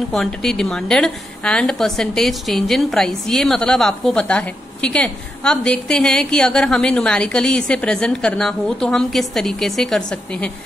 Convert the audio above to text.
Quantity demanded and percentage change in price, ये मतलब आपको पता है, ठीक है। अब देखते हैं कि अगर हमें न्यूमेरिकली इसे प्रेजेंट करना हो तो हम किस तरीके से कर सकते हैं।